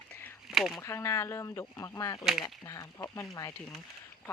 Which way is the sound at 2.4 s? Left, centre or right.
Left.